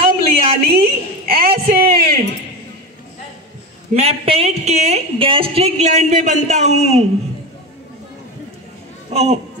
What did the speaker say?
अम्ल यानी एसिड। मैं पेट के गैस्ट्रिक ग्लैंड में बनता हूँ। ओह।